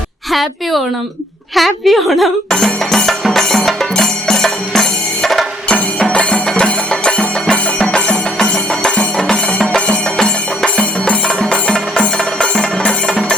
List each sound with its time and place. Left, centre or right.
0.3 s a woman's voice: centre
1.5 s music: centre